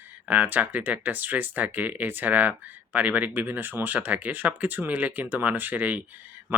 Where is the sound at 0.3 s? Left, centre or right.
Right.